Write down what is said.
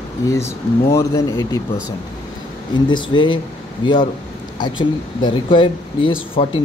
is more than 80%. In this way, we are actually the required is 49.